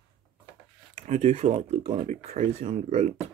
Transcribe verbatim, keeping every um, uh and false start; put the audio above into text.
I do feel like they've gone a bit crazy on Reddit.